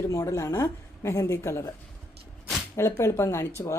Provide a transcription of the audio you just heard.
ഒരു മോഡലാണ് മെഹന്തി കളറ്. എളുപ്പം എളുപ്പം കാണിച്ചു പോകാം.